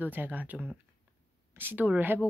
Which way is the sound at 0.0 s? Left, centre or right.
Right.